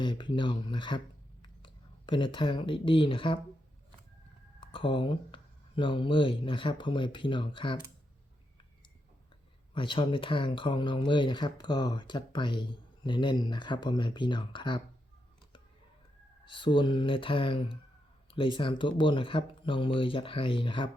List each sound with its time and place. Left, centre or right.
0.0 s speech: left
4.6 s speech: left
9.7 s speech: left
16.5 s speech: left